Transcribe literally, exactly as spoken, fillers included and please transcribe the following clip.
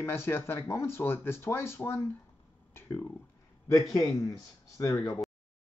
Messi Authentic Moments. We'll hit this twice. One, two. The Kings. So there we go, boys.